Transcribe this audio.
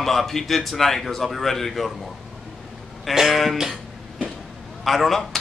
Up. He did tonight. He goes, I'll be ready to go tomorrow. And I don't know.